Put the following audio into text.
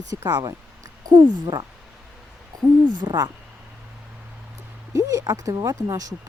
Цікавий. Кувра. Кувра. І активувати нашу